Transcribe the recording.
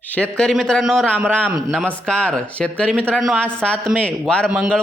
शेतकरी मित्रांनो, राम राम, नमस्कार. शेतकरी मित्रांनो, आज 7 मे, वार मंगळ.